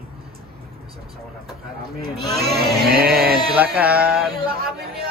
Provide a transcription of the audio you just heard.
Kita sama-sama katakan. Amin. Amin. Silakan.